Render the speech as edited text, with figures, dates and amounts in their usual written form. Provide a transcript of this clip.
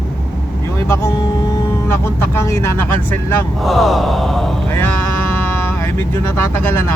Yung iba kong nakontak kanina, na-cancel lang. Kaya ay medyo natatagalan na.